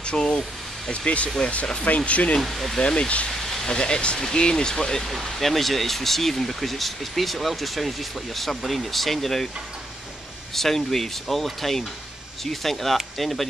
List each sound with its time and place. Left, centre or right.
0.0 s a sound: centre
1.0 s speech: left
2.4 s speech: centre
2.8 s speech: left
3.3 s a sound: centre
3.7 s speech: left
5.2 s speech: centre
10.5 s speech: centre